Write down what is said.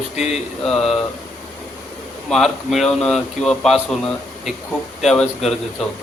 गोष्टी मार्क मिळवणं किंवा पास होणं हे खूप त्यावेळेस गरजेचं होतं.